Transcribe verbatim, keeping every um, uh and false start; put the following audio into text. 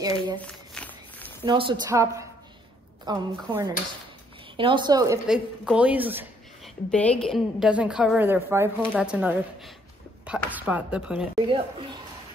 Area. And also top um, corners. And also if the goalie's big and doesn't cover their five hole, that's another spot to put it. Here we go.